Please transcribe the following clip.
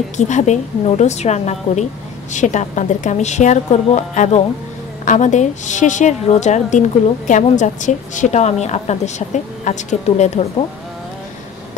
কিভাবে নুডলস রান্না করি সেটা আপনাদেরকে আমি শেয়ার করব এবং আমাদের শেষের রোজার দিনগুলো কেমন যাচ্ছে সেটাও আমি আপনাদের সাথে আজকে তুলে ধরব।